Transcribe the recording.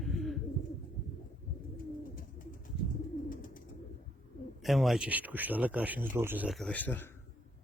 Envai çeşit kuşlarla karşınızda olacağız arkadaşlar.